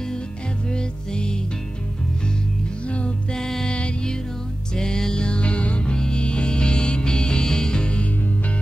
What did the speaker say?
Everything. I hope that you don't tell on me.